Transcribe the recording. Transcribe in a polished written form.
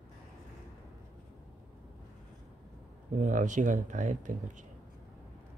이건 어시간에 다 했던 거지.